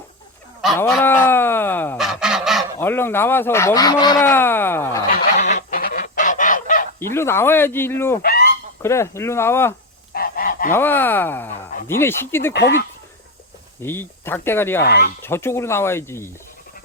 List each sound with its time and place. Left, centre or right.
0.6 s goose: centre
2.8 s speech: centre
5.0 s goose: left
7.1 s speech: centre
8.2 s goose: left
8.8 s speech: centre
10.1 s goose: left
10.8 s speech: centre
12.5 s speech: left
13.8 s speech: centre
14.8 s speech: left
15.2 s speech: centre